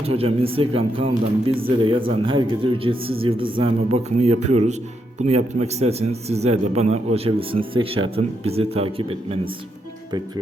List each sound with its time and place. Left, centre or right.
0.0 s a man's voice: right